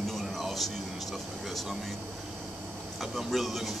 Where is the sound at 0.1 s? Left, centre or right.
Centre.